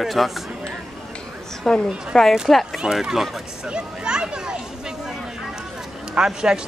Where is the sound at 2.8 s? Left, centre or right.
Centre.